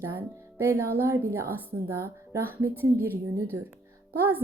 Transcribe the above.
Belalar bile aslında rahmetin bir yönüdür. Bazı